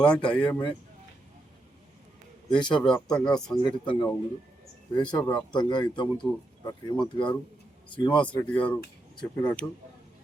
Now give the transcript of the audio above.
అలాంటి ఐఎంఏ దేశవ్యాప్తంగా సంఘటితంగా ఉంది. దేశవ్యాప్తంగా ఇంతకుముందు డాక్టర్ హేమంత్ గారు, శ్రీనివాస్ రెడ్డి గారు చెప్పినట్టు.